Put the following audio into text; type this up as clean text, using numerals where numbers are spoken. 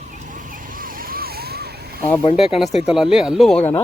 ಆ ಬಂಡೆ ಕಾಣಿಸ್ತೈತಲ್ಲ ಅಲ್ಲಿ, ಅಲ್ಲೂ ಹೋಗೋಣ.